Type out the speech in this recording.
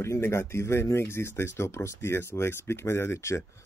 Negative nu există, este o prostie. Să vă explic imediat de ce.